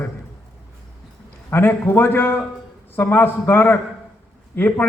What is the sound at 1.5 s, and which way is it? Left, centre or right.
A man's voice, left.